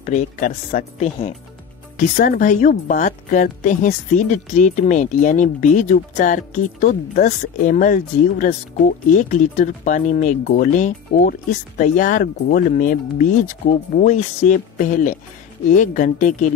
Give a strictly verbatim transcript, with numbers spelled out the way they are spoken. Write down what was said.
Spray कर सकते हैं। किसान भाइयों, बात करते हैं सीड ट्रीटमेंट यानी बीज उपचार की, तो दस एम एल जीवरस को एक लीटर पानी में घोलें और इस तैयार घोल में बीज को बुआई से पहले एक घंटे के।